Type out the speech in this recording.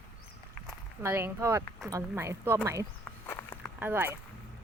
แมลงทอดหนอนไหมตัวไหม อร่อย